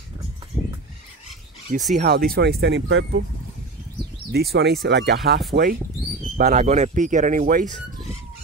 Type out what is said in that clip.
You see how this one is turning purple? This one is like a halfway, but I'm gonna pick it anyways.